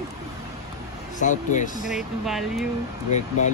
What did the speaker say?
Southwest. Great value. Great value.